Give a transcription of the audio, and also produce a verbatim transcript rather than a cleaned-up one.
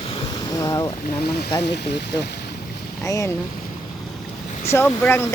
Wow naman kami dito. Ayan, oh. Sobrang.